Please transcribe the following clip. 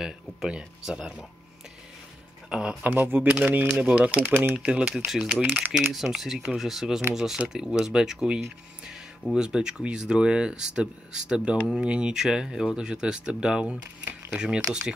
Úplně zadarmo. A mám objednaný nebo nakoupený tyhle ty tři zdrojíčky. Jsem si říkal, že si vezmu zase ty USBčkový zdroje step down měniče, jo, takže to je step down, takže mě to z těch